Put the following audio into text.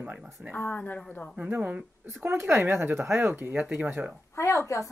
もありますね。ああ、なるほど。うん、でもこの機会に皆さんちょっと早起きやっていきましょうよ。早起きは。